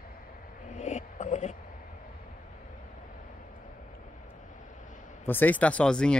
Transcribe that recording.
Você está sozinha.